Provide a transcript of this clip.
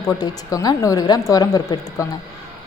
போட்டு வச்சுக்கோங்க. 100 கிராம் துவரம்பருப்பு எடுத்துக்கோங்க.